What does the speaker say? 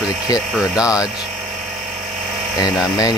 For the kit for a Dodge, and I